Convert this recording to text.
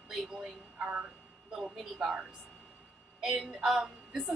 Labeling our little mini bars. And this is